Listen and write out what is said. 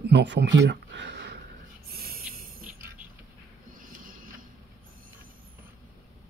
Not from here.